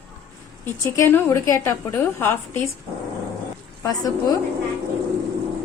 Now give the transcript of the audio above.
ఈ చికెన్ ఉడికేటప్పుడు half tea spoon పసుపు.